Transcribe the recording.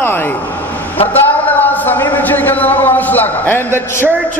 Nigh. കർത്താവിന്റെ നാൾ സമീപിച്ചിരിക്കുന്നത് നമുക്ക് മനസ്സിലാക്കാം. And the church